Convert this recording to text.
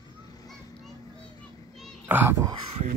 Ah,